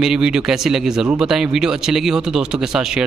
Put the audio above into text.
मेरी वीडियो कैसी लगी ज़रूर बताएं। वीडियो अच्छी लगी हो तो दोस्तों के साथ शेयर।